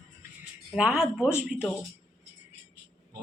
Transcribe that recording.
রাত বসবি তো।